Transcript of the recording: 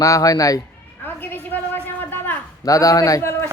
মা হয় নাই। আমাকে বেশি ভালোবাসে আমার দাদা। দাদা হয় নাই।